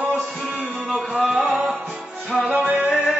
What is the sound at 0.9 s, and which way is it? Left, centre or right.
Music, centre.